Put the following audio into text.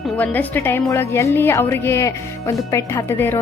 ಒಂದಷ್ಟು ಟೈಮ್ ಒಳಗೆ ಎಲ್ಲಿ ಅವರಿಗೆ ಒಂದು ಪೆಟ್ಟು ಹತ್ತದೇ ಇರೋ.